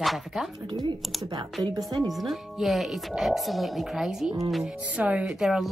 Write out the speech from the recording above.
South Africa? I do. It's about 30%, isn't it? Yeah, it's absolutely crazy. So there are